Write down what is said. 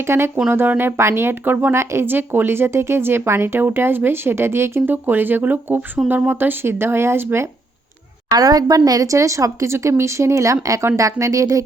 এখানে কোনো ধরনের পানি অ্যাড করব না। এই যে কলিজা থেকে যে পানিটা উঠে আসবে সেটা দিয়ে কিন্তু কলিজাগুলো খুব সুন্দর মতো সিদ্ধ হয়ে আসবে। আরও একবার নেড়েচেড়ে সব কিছুকে মিশিয়ে নিলাম। এখন ঢাকনা দিয়ে ঢেকে